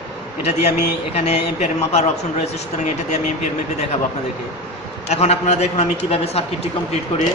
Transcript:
এটা দিয়ে আমি এখানে এম্পিয়ার মাপার অপশন রয়েছে, সুতরাং এটা দিয়ে আমি এম্পিয়ার মেপে দেখাবো আপনাদেরকে। এখন আপনারা দেখুন আমি কিভাবে সার্কিটটি কমপ্লিট করি।